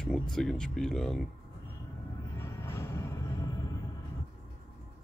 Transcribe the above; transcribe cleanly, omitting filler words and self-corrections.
Schmutzigen Spiele an.